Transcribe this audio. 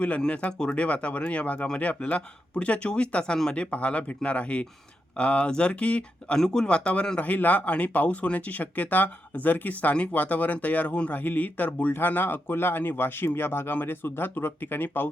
अन्यथा कोरडे वातावरण या भागामध्ये आपल्याला पुढच्या 24 तासांमध्ये पाहायला भेटणार आहे. जर की अनुकूल वातावरण राहिला आणि पाऊस होण्याची शक्यता जर की स्थानिक वातावरण तयार होऊन राहिली तर बुलढाणा, अकोला आणि वाशिम या भागामध्ये सुद्धा तुरळक ठिकाणी पाऊस.